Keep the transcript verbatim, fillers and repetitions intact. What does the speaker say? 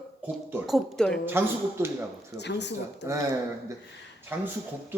곱돌. 곱돌. 장수곱돌이라고 들어보셨죠? 장수곱돌. 네, 근데 장수곱돌.